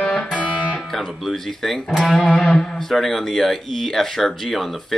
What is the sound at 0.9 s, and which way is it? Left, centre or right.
Speech, centre.